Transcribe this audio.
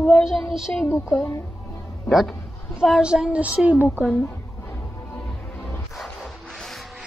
Waar zijn de C-boeken? Jak? Waar zijn de C-boeken?